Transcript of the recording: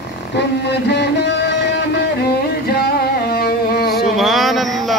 तुम जलो या मर जाओ। सुभान अल्लाह।